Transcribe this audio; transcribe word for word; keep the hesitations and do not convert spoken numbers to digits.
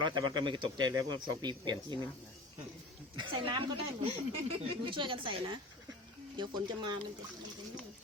แต่มันก็ไม่ตกใจแล้วว่าสองปีเปลี่ยนที่นึง ใส่น้ำก็ได้หนูหนูช่วยกันใส่นะ เดี๋ยวฝนจะมามันจะมันจะยุ่ง